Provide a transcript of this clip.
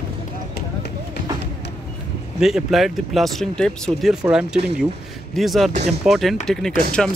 They applied the plastering tape. So therefore I'm telling you, these are the important technical terms.